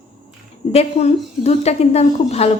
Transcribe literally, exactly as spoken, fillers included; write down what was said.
দেখুন, দুধটা কিন্তু আমি খুব ভালো।